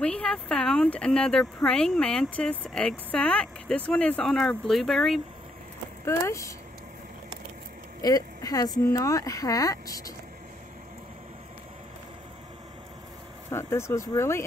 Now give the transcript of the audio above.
We have found another praying mantis egg sac. This one is on our blueberry bush. It has not hatched. Thought this was really